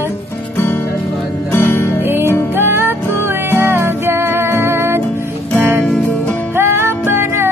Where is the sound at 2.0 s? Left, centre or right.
Right.